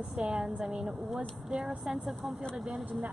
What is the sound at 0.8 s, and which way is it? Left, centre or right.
Speech, centre.